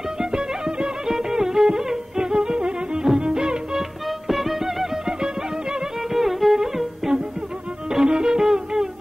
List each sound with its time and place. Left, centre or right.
0.2 s music: right
1.0 s music: centre
4.3 s music: centre
5.0 s music: right
6.1 s music: centre
7.9 s music: right